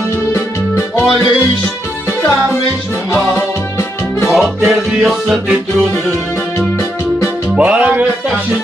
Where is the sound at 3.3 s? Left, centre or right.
Left.